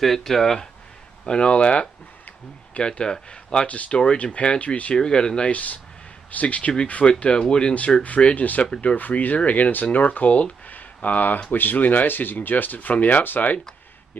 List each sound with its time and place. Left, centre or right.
0.0 s speech: centre
1.2 s speech: left
3.6 s speech: left
4.9 s speech: centre
5.5 s speech: left
8.4 s speech: left
8.6 s speech: left
8.9 s speech: left
11.5 s speech: left